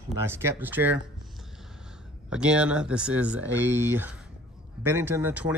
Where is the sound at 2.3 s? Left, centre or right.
Centre.